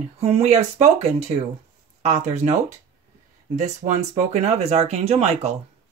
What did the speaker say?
Whom we have spoken to. Author's note. This one spoken of is Archangel Michael.